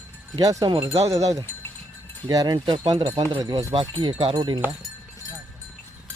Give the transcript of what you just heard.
घ्या समोर, जाऊ द्या, जाऊ द्या. गॅरंटर 15-15 दिवस बाकी आहे कारोडीला.